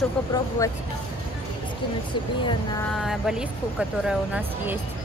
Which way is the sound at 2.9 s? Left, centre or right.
Centre.